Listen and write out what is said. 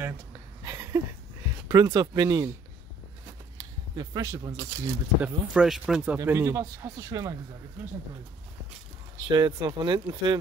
Prince of Benin. Der freshe Prince of Benin, bitte. Der Fresh Prince of Benin. Video was hast du schöner gesagt. Jetzt bin ich enttäuscht. Ich werde jetzt noch von hinten filmen.